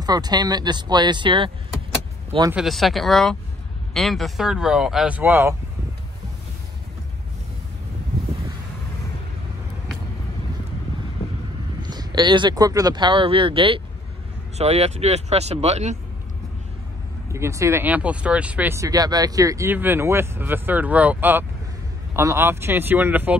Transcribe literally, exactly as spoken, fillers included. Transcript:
Infotainment displays here, one for the second row and the third row as well. It is equipped with a power rear gate, so all you have to do is press a button. You can see the ample storage space you got back here, even with the third row up. On the off chance you wanted to fold